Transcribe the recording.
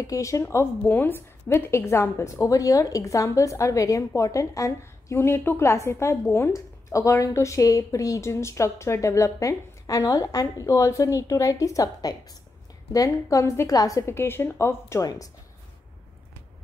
Of bones with examples. Over here, examples are very important and you need to classify bones according to shape, region, structure, development and all, and you also need to write the subtypes. Then comes the classification of joints.